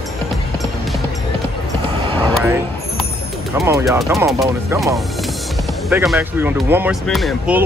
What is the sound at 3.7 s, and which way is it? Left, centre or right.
Speech, centre.